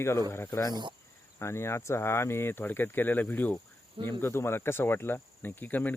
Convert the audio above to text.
निघालो घराकडं आम्ही. आणि आजचा हा आम्ही थोडक्यात केलेला व्हिडिओ नेमकं तुम्हाला कसा वाटला नक्की कमेंट.